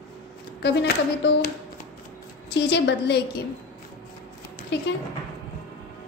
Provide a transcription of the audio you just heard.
कभी ना कभी तो चीज़ें बदलेगी, ठीक है।